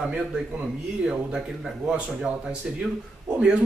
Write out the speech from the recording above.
Da economia ou daquele negócio onde ela está inserido, ou mesmo